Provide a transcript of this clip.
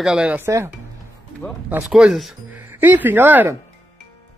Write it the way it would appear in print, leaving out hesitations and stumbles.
Galera, a serra? As coisas. Enfim, galera.